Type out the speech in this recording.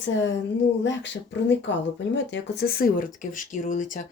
Це, ну, легше проникало, понімаєте, як оце сиворотки в шкіру лиця.